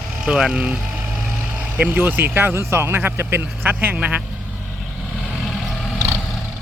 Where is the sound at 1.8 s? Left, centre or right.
Right.